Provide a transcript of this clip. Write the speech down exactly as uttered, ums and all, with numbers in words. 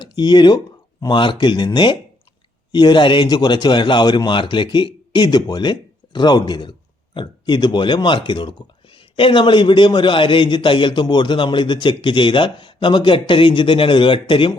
ഈ ഒരു മാർക്കിൽ നിന്ന് ഈ ഒരു അര ഇഞ്ച് കുറച്ച് വന്നിട്ടുള്ള ആ ഒരു മാർക്കിലേക്ക് ഇതുപോലെ റൗണ്ട് ചെയ്തെടുക്കും. ഇതുപോലെ മാർക്ക് ചെയ്ത് കൊടുക്കുക. ഇനി നമ്മൾ ഇവിടെയും ഒരു അര ഇഞ്ച് തയ്യൽ തുമ്പ് കൊടുത്ത് നമ്മൾ ഇത് ചെക്ക് ചെയ്താൽ നമുക്ക് എട്ടര ഇഞ്ച് തന്നെയാണ് വരിക. എട്ടരയും.